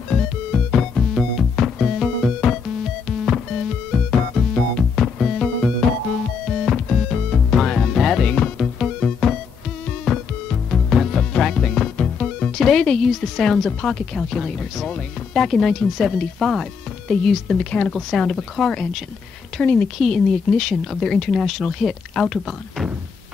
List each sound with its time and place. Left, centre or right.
0.1 s music: centre
13.0 s a woman's voice: centre; by 19.9 s left
20.0 s speech: centre